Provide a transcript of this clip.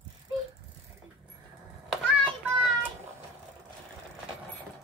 Bye bye.